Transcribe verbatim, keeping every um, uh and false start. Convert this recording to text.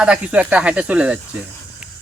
সাদা কিছু একটা হাঁটে চলে যাচ্ছে।